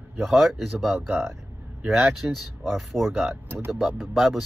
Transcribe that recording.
Your heart is about God. Your actions are for God. What the Bible